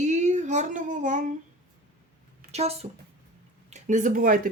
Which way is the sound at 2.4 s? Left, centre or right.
Right.